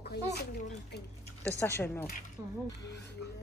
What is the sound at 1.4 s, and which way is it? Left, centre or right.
Speech, centre.